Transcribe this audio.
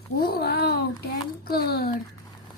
Oh wow, tanker.